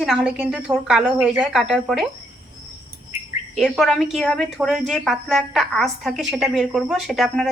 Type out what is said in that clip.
নাহলে কিন্তু থোড় কালো হয়ে যায় কাটার পরে। এরপর আমি কিভাবে থোড়ের যে পাতলা একটা আঁশ থাকে সেটা বের করব সেটা আপনারা